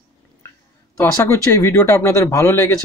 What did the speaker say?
তো আশা করছি এই ভিডিওটা আপনাদের ভালো লেগেছে।